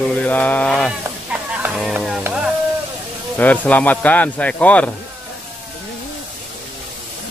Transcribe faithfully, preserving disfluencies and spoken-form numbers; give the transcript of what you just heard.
Alhamdulillah. Oh. Terselamatkan seekor.